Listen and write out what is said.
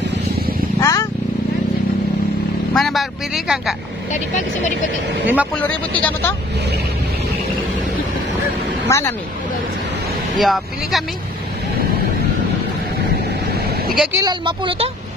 Hah? Mana baru pilihkan, Kak? Tadi pagi semua dipetik. 50.000 tiga mo toh? Mana mi? Ya, pilihkan mi. 3 kilo 50 toh?